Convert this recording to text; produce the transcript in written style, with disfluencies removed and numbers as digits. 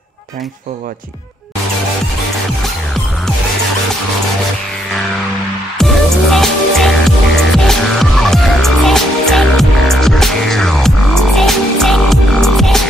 Thanks for watching.